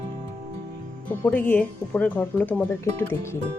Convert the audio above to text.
উপরে গিয়ে উপরের ঘরগুলো তোমাদেরকে একটু দেখিয়ে দিই।